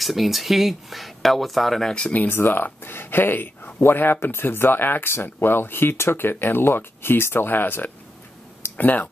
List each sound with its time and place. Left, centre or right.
0.0 s speech: centre
2.1 s speech: left